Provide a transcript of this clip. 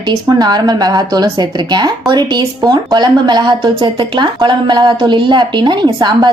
Teaspoon normal மிளகாத்தூளும் சேர்த்திருக்கேன். 1 teaspoon குழம்பு மிளகாத்தூள் சேர்த்துக்கலாம். குழம்பு மிளகாத்தூள் இல்ல அப்படின்னா நீங்க சாம்பார்